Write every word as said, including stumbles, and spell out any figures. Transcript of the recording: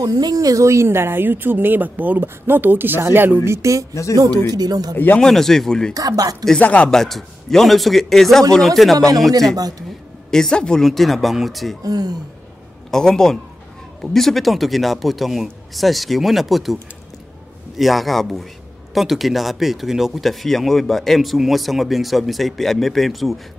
Ndenge ezoyinda na YouTube, ndenge bato baoloba, non, toyoki Charlie alobi te, non, toyoki de Londres. Yango wana nazo évolue. Ka bato. Eza kaka bato yango na biso soki eza volonté na bango te, eza volonté na bango te. Ocomprendre? Biso mpe ntango tokendaka poto yango, sache ke omoi na poto eyaka kaka boye. Ntango tokendaka mpe, tokendaka kokuta fille yango ba mosusu, mwasi yango abengisa, abimisa mpe, abime mpe mosusu.